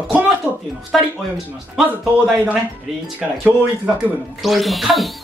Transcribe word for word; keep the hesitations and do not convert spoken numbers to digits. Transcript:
この人っていうのをふたりお呼びしました。まず東大のね、リーチから教育学部の教育の神。